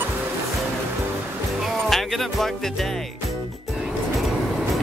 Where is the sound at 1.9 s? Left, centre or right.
Centre.